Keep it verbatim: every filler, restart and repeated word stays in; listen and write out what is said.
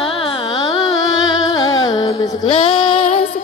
Is a glass.